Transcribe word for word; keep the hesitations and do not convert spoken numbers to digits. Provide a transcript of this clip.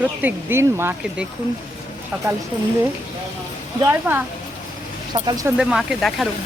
প্রত্যেক দিন মাকে দেখুন সকাল সন্ধে। জয় মা। সকাল সন্ধে মাকে দেখার।